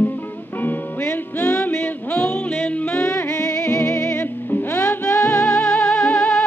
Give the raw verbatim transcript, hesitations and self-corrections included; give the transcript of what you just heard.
When some is holding my hand, others.